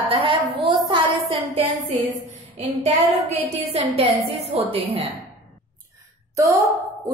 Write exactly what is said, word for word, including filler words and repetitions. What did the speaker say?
है, वो सारे sentences interrogative sentences होते हैं। तो।